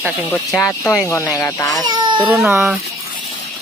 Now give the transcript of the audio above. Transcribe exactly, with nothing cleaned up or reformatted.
Engko jatuh engko naik ke atas. Turun no.